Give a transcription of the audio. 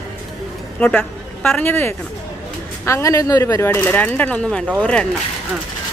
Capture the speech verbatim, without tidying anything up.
ഇങ്ങോട്ടാ, പറഞ്ഞത് കേൾക്കണം. അങ്ങനെയൊന്നും ഒരു പരിപാടിയില്ല. രണ്ടെണ്ണം ഒന്നും വേണ്ട, ഒരെണ്ണം. ആ.